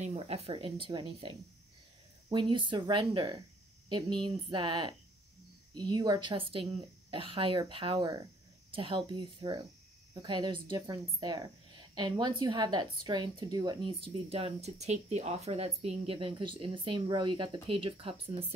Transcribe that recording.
Any more effort into anything. When you surrender, it means that you are trusting a higher power to help you through. Okay, there's a difference there. And once you have that strength to do what needs to be done, to take the offer that's being given, because in the same row you got the Page of Cups and the